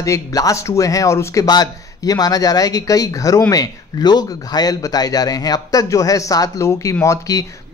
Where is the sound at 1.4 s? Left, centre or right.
Left.